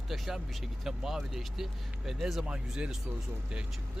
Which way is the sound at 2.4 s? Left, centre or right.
Centre.